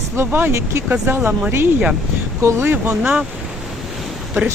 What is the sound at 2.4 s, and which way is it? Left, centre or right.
Speech, right.